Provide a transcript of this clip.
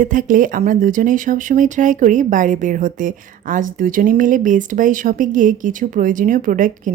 থাকলে আমরা দুজনেই সবসময় ট্রাই করি বাইরে বের হতে। আজ দুজনে মিলে বেস্ট বাই শপে গিয়ে কিছু প্রয়োজনীয় প্রোডাক্ট।